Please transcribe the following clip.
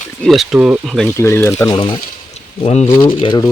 ಎಷ್ಟು ಗಣಿಕೆಗಳಿವೆ ಅಂತ ನೋಡೋಣ. 1, 2.